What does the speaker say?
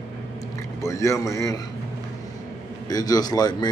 But yeah, man, it's just like, man,